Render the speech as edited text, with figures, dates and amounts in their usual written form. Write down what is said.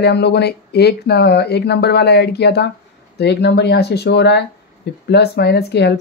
हम लोगों ने एक नंबर वाला ऐड किया था, तो एक नंबर यहाँ से शो हो रहा है। फिर प्लस माइनस के हेल्प।